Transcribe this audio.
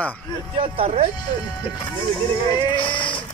El tío está recto. No le tiene que agachar.